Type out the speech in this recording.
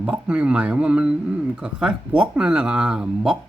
บล็อกนี่หมายว่ามันก็คล้ายกวักนั่นแหละ บล็อก